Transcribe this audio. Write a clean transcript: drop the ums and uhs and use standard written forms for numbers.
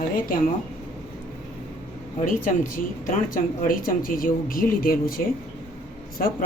હવે તેમાં 2.5 ચમચી, 2.5 ચમચી જેવું ઘી લીધેલું છે.